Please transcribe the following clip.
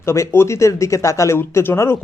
তবে অতীতের দিকে তাকালে উত্তেজনারও।